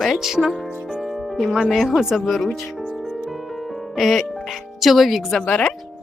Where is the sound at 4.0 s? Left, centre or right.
Centre.